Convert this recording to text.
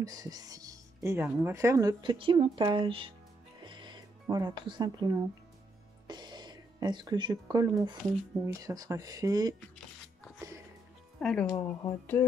Ceci. Et là, on va faire notre petit montage. Voilà, tout simplement. Est-ce que je colle mon fond? Oui, ça sera fait. Alors, de